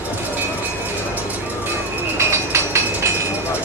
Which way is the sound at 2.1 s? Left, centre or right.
Right.